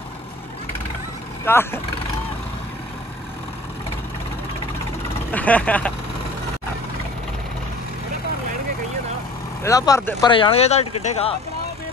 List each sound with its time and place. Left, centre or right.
1.4 s speech: centre
5.3 s speech: centre
9.6 s speech: centre